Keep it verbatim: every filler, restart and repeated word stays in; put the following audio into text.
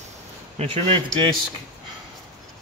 And to remove the disc,